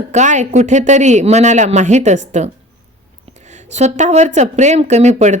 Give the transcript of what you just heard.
काय कुठेतरी मनाला माहीत असतं. स्वतःवरचं प्रेम कमी पडतं.